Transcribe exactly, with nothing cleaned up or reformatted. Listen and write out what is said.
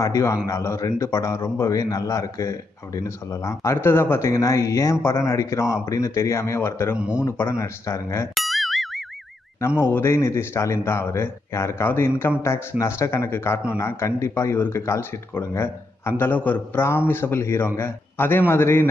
அடி வாங்கினாலும் ரெண்டு படம் ரொம்பவே நல்லா இருக்கு அப்படின்னு சொல்லலாம். அடுத்ததாக பார்த்தீங்கன்னா ஏன் படம் நடிக்கிறோம் அப்படின்னு தெரியாமே ஒருத்தர் மூணு படம் நடிச்சிட்டாருங்க. நம்ம உதயநிதி ஸ்டாலின் தான் அவர். யாருக்காவது இன்கம் டேக்ஸ் நஷ்ட கணக்கு காட்டணும்னா கண்டிப்பாக இவருக்கு கால் ஷீட் கொடுங்க. அந்த அளவுக்கு ஒரு ப்ராமிசபிள் ஹீரோங்க. அதே மாதிரி.